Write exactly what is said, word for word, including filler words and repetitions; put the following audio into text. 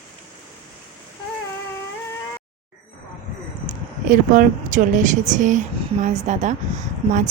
এরপর চলে এসেছে মাছ দাদা। মাছ।